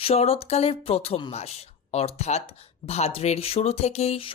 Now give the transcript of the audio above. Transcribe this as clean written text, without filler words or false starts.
শরৎকালের প্রথম মাস অর্থাৎ ভাদ্রের শুরু থেকেই।